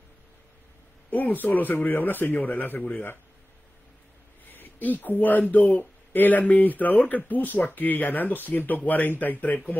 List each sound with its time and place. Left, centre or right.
1.1 s speech: left
4.5 s speech: left